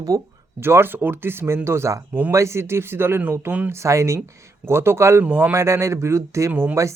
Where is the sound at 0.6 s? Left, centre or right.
Right.